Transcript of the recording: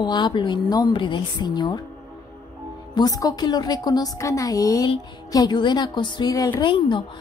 Hablo en nombre del Señor? Busco que lo reconozcan a Él y ayuden a construir el reino.